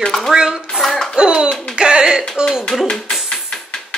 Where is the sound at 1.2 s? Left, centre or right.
Centre.